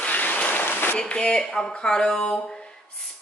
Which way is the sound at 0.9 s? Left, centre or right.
Left.